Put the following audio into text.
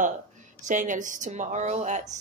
saying that it's tomorrow at